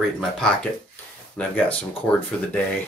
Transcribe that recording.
Right in my pocket, and I've got some cord for the day.